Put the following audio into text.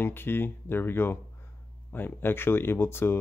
Key, there we go. I'm actually able to